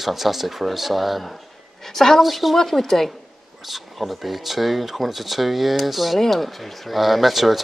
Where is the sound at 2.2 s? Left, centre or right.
Centre.